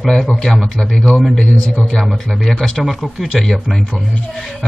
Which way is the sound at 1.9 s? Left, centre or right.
Centre.